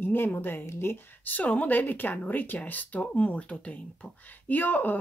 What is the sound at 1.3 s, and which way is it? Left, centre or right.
Speech, left.